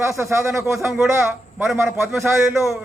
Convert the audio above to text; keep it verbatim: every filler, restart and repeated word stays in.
రాష్ట్ర సాధన కోసం కూడా మరి మన పద్మశాలీలు.